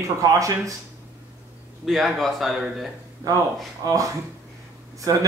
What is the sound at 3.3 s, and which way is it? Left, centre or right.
Speech, right.